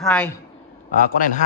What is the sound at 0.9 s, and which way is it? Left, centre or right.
Speech, left.